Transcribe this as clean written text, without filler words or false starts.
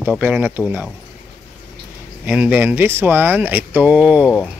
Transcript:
To, pero natunaw. And then this one, ito.